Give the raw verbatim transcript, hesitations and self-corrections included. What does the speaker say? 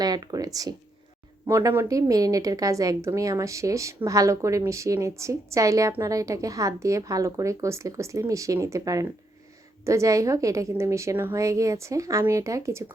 Add করেছি। মোটামুটি মেরিনেটের কাজ একদমই আমার শেষ। ভালো করে মিশিয়ে নিচ্ছি। চাইলে আপনারা এটাকে হাত দিয়ে ভালো করে কষলে কষলে মিশিয়ে নিতে পারেন। তো যাই হোক, এটা কিন্তু মিশানো হয়ে গিয়েছে। আমি এটা কিছু।